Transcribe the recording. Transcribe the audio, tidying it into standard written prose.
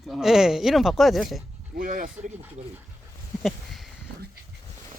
예, 이름 바꿔야 돼요, 쟤. 뭐야야, 쓰레기 먹지 마라.